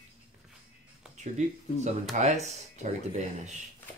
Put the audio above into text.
Tribute, summon Caius, target to banish.